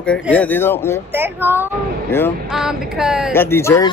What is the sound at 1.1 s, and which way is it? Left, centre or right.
Speech, centre.